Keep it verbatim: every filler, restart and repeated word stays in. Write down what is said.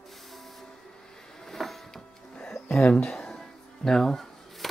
And now.